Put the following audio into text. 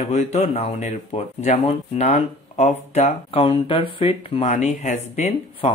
ব্যবহৃত নাউনের উপর। যেমন none of the counterfeit money has been found.